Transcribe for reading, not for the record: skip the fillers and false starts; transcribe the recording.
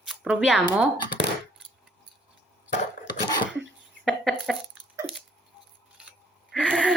Proviamo?